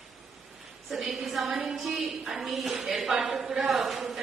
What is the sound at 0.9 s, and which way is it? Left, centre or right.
A woman's voice, centre.